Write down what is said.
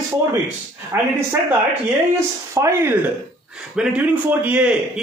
4 beats, and it is said that A is filed. When a tuning fork A